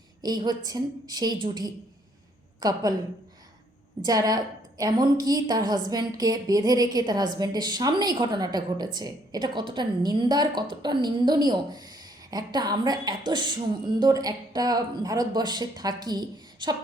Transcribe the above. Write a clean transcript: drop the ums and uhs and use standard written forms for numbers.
এই হচ্ছেন সেই জুটি কাপল, যারা এমনকি তার হাজব্যান্ডকে বেঁধে রেখে তার হাজব্যান্ডের সামনেই ঘটনাটা ঘটেছে। এটা কতটা নিন্দার, কতটা নিন্দনীয় একটা। আমরা এত সুন্দর একটা ভারতবর্ষে থাকি, সব।